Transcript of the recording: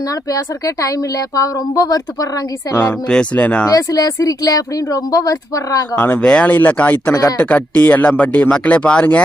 என்னால பேசுறக்கே டைம் இல்ல. பாவம் ரொம்ப வருத்தப்படுறாங்க ஈசா எல்லாருமே. பேசலனா பேசல சிரிக்கல அப்படின்னு ரொம்ப வருத்தப்படுறாங்க. ஆனா வேலை இல்லக்கா, இத்தனை கட்டு கட்டி எல்லாம் பண்ணி மக்களே பாருங்க.